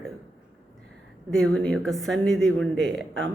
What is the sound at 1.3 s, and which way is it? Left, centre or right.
Speech, centre.